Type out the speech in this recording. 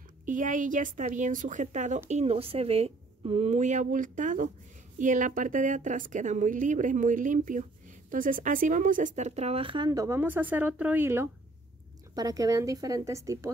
Y ahí ya está bien sujetado y no se ve muy abultado. Y en la parte de atrás queda muy libre, muy limpio. Entonces así vamos a estar trabajando. Vamos a hacer otro hilo para que vean diferentes tipos.